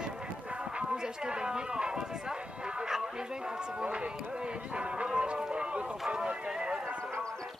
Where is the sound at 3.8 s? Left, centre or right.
Right.